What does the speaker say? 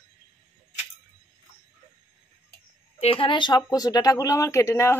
এখানে সব কচু ডাঁটাগুলো আমার কেটে নেওয়া।